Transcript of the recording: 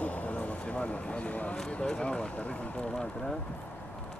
No, no, no, no, no, aterriza un poco más atrás.